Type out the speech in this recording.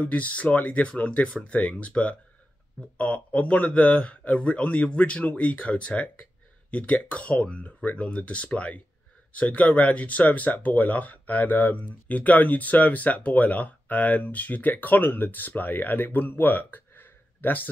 Is slightly different on different things, but on one of the on the original Ecotec, you'd get con written on the display. So you'd go around, you'd service that boiler, and you'd go and you'd service that boiler, and you'd get con on the display, and it wouldn't work. That's the